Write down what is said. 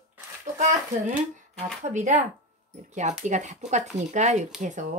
똑같은 컵이라 이렇게 앞뒤가 다 똑같으니까 이렇게 해서.